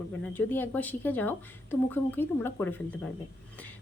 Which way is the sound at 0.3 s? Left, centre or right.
Centre.